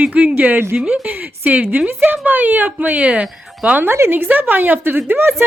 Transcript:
Uykun geldi mi? Sevdi mi sen banyo yapmayı? Banu Ali ne güzel banyo yaptırdık değil mi Asel?